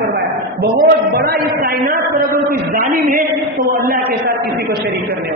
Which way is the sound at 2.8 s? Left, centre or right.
Right.